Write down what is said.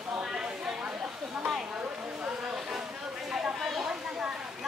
ហ្នឹងហើយ។